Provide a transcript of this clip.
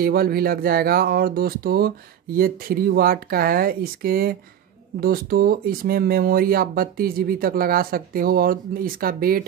Cable भी लग जाएगा। और दोस्तों ये 3 वाट का है। इसके दोस्तों इसमें मेमोरी आप 32 GB तक लगा सकते हो और इसका वेट।